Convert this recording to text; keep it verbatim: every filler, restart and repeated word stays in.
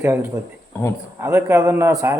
ಆಗಿರ್ತೈತಿ. ಹ್ಞೂ ಸರ್. ಅದಕ್ಕೆ ಅದನ್ನು.